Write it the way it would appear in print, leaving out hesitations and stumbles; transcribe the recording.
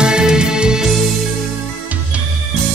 (no speech)